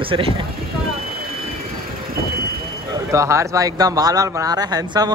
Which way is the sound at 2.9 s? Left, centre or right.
Centre.